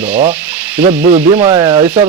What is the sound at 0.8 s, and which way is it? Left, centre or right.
Speech, right.